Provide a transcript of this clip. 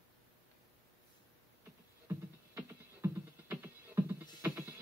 (no speech)